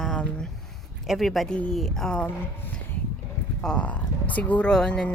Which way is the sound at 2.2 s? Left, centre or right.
Centre.